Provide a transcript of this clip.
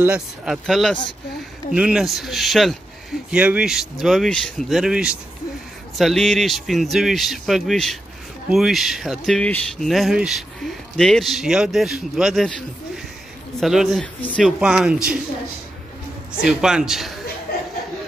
10, 18, 19, 20, 21, 22, 23, 24, 25, 26, 27, 28, 29, 30, 31, 32, 34, 35. 35.